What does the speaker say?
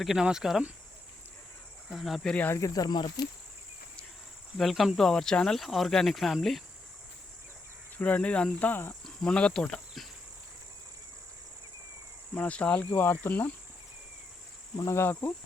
అందరికీ నమస్కారం. నా పేరు Yadagiri Dharmarapu. Welcome to our channel organic family. చూడండి, ఇదంతా మునగ తోట. మన స్టాల్కి వాడుతున్న మునగాకు.